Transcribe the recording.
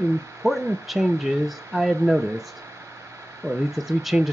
Important changes I had noticed, or at least the three changes.